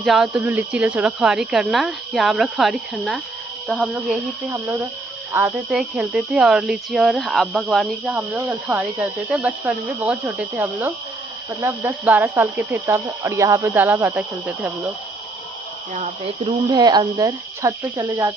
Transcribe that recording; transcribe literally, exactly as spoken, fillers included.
जाओ तुम लोग लीची ले रखवारी करना या आम रखवारी करना। तो हम लोग यहीं पे हम लोग आते थे, खेलते थे और लीची और बागवानी का हम लोग रखवारी करते थे। बचपन में बहुत छोटे थे हम लोग, मतलब दस बारह साल के थे तब। और यहाँ पे दाला भाता खेलते थे हम लोग। यहाँ पे एक रूम है अंदर, छत पे चले जाते।